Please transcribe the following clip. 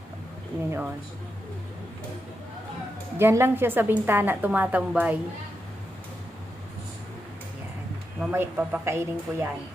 Ngayon. Diyan lang siya sa bintana tumatambay. Yan. Mamaya papakainin ko yan.